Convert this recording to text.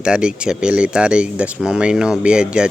તારીખ છે 1 તારીખ, 10મો મહિનો, 2000.